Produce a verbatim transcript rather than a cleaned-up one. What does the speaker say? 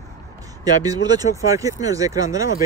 Ya biz burada çok fark etmiyoruz ekrandan ama.